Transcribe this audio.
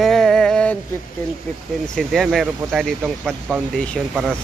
10, 15, 15 cm. Meron po tayo ditong pad foundation para